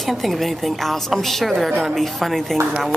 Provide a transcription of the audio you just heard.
Can't think of anything else. I'm sure there are going to be funny things I